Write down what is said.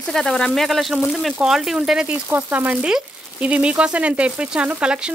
కదా రమ్య కలెక్షన్ ముందు మేము క్వాలిటీ ఉంటేనే తీసుకొస్తామండి. ఇవి మీకోసం నేను తెప్పించాను. కలెక్షన్.